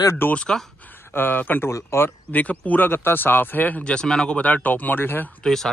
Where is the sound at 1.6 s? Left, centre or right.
Left.